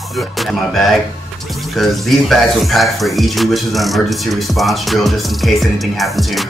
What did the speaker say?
In my bag, because these bags were packed for EDRI, which is an emergency response drill, just in case anything happens here in